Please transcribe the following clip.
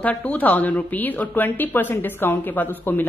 था 2000 रुपीज और 20% डिस्काउंट के बाद उसको मिला।